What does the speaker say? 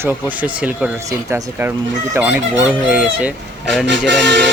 অবশ্যই সেল করার চিন্তা আছে, কারণ মুরগিটা অনেক বড় হয়ে গেছে। এরা নিজেরা নিজেরা।